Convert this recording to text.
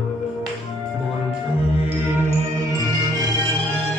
มนทิน